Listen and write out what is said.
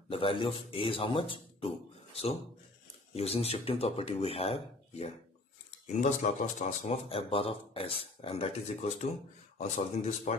The value of A is how much? 2. So using shifting property we have here inverse Laplace transform of f bar of s, and that is equals to, on solving this part,